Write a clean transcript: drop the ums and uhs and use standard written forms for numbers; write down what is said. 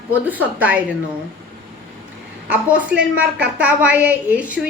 പൊതുസ്വത്തായിരുന്നു. അപ്പോസ്തലന്മാർ കർത്താവായ യേശുവിന്റെ